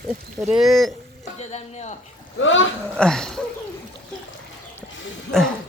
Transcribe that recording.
রে।